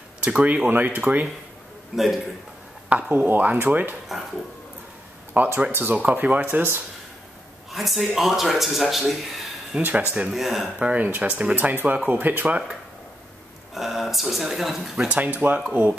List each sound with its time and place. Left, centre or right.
0.2 s speech: right
1.9 s speech: centre
3.1 s speech: right
5.3 s speech: right
5.9 s speech: right
7.7 s speech: centre
9.8 s speech: right
10.3 s speech: centre
10.8 s speech: right
13.7 s speech: centre
15.0 s speech: right